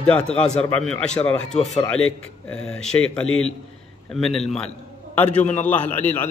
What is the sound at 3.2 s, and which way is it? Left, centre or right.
Speech, left.